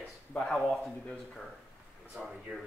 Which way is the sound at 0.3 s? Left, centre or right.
Centre.